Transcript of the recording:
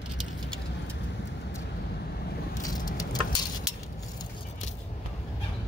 (no speech)